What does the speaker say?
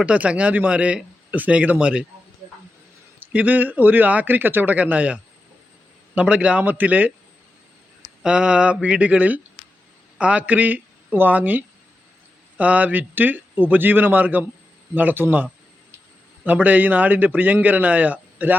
പ്രിയപ്പെട്ട ചങ്ങാതിമാരെ, സ്നേഹിതന്മാരെ, ഇത് ഒരു ആക്രി കച്ചവടക്കാരനായ നമ്മുടെ ഗ്രാമത്തിലെ വീടുകളിൽ ആക്രി വാങ്ങി വിറ്റ് ഉപജീവനമാർഗം നടത്തുന്ന നമ്മുടെ ഈ നാടിന്റെ പ്രിയങ്കരനായ.